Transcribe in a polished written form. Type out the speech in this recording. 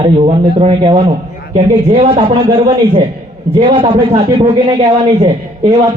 યુવાન મિત્રોને કહેવાનું, કેમ કે જે વાત આપણા ગર્વની છે, જે વાત આપણે છાતી ઠોકીને કહેવાની છે, એ વાત.